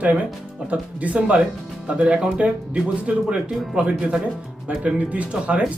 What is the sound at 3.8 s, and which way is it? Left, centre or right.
Speech, right.